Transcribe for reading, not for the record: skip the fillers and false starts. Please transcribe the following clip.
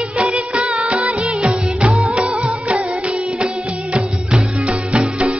સરકારી નોકરી રે.